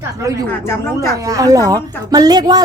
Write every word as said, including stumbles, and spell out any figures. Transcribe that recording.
เราอยู่ จำลองจับ อ๋อเหรอ มันเรียกว่า